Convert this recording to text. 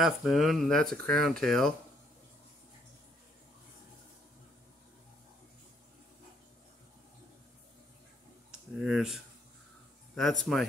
Half moon, and that's a crowntail. That's my